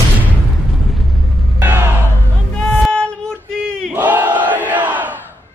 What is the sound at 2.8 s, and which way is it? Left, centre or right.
Music, centre.